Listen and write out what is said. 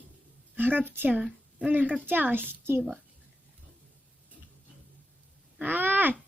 Гравця. Ну, не гравця, а Стіва. А!